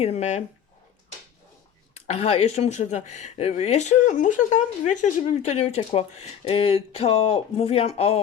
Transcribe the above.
Firmy. Aha, jeszcze muszę tam, wiecie, żeby mi to nie uciekło. To mówiłam o